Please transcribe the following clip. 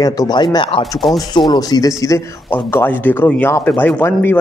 तो भाई मैं आ चुका हूँ सोलो सीधे सीधे। और गाइस देख रहे हो यहाँ पे भाई 1v1।